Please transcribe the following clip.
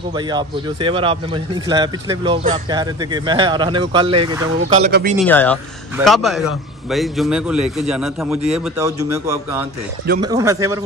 को भाई आपको जो सेवर आपने मुझे नहीं खिलाया पिछले ब्लॉग में, आप कह रहे थे कि मैं अरहाने को कल लेके जाऊँगा, वो कल कभी नहीं आया, कब आएगा? भाई जुम्मे को लेके जाना था मुझे, ये बताओ जुम्मे को आप कहाँ थे? जुम्मे को मैं सेवर।